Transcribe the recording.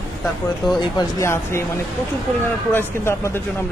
তারপরে তো এই পাশ দিয়ে আছে, মানে প্রচুর পরিমাণে প্রোডাক্টস কিন্তু আপনাদের জন্য আমরা।